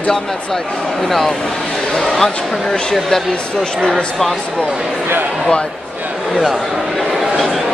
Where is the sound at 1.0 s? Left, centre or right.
Centre.